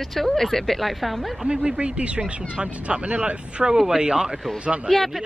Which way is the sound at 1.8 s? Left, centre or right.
Right.